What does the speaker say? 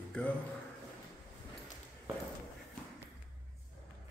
Go.